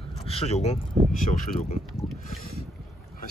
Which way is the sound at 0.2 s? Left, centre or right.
Centre.